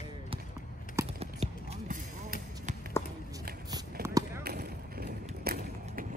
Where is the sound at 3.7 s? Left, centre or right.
Centre.